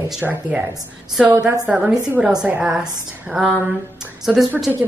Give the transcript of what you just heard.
Extract the eggs. So that's that. Let me see what else I asked. So this particular